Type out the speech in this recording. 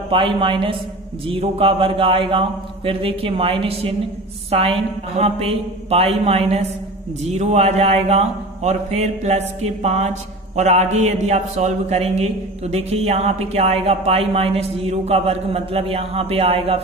Pi minus 0 का वर्ग आएगा, फिर देखिए माइनस चिन्ह साइन यहाँ पे पाई माइनस 0 आ जाएगा और फिर प्लस के 5, और आगे यदि आप सॉल्व करेंगे तो देखिए यहाँ पे क्या आएगा, पाई माइनस 0 का वर्ग मतलब यहाँ पे आएगा।